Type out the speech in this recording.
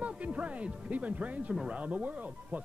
Smoking trains, even trains from around the world. Plus